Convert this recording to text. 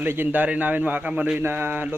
Legendary namin mga kamanoy na.